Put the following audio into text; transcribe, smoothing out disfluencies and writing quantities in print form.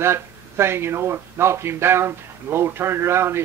That thing, you know, knocked him down, and Lowe turned around. He